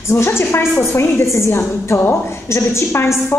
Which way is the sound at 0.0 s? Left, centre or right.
Left.